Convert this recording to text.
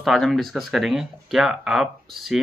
तो आज हम डिस्कस करेंगे क्या आप सेम।